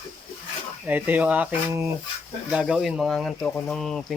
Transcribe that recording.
Ito yung aking gagawin, manganganto ako ng